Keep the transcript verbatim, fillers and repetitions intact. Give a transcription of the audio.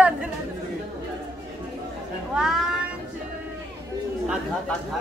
One, two. Tag ha, tag ha.